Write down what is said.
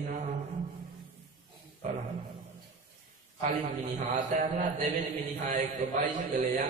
බලන්න. කලින් මිනිහා අතෑරලා දෙවෙනි මිනිහා එක්ක බයිසිකලේ.